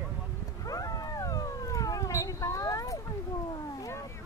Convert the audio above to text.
Hey, Ladybug.